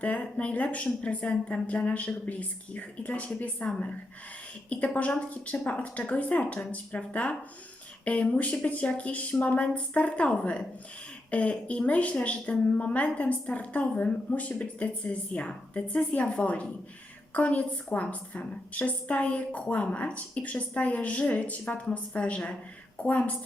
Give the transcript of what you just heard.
Najlepszym prezentem dla naszych bliskich i dla siebie samych. I te porządki trzeba od czegoś zacząć, prawda? Musi być jakiś moment startowy. I myślę, że tym momentem startowym musi być decyzja, decyzja woli. Koniec z kłamstwem. Przestaję kłamać i przestaję żyć w atmosferze kłamstwa.